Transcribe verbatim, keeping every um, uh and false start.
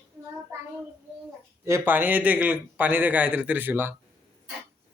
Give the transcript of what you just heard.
ए, पाणी दे, पाणी दे गायत्री त्रिशूला.